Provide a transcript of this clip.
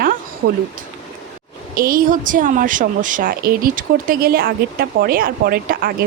হলুদ। এই হচ্ছে আমার সমস্যা, এডিট করতে গেলে আগেরটা পরে আর পরেরটা আগে।